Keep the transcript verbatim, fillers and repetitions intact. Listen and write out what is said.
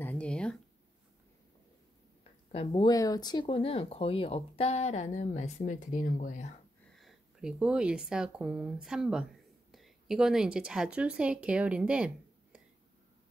아니에요. 그러니까 모헤어 치고는 거의 없다라는 말씀을 드리는 거예요. 그리고 일사공삼 번 이거는 이제 자주색 계열인데.